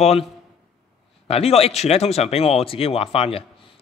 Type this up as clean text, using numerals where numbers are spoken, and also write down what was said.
Bond。嗱，呢個 H 咧通常俾我自己畫翻嘅。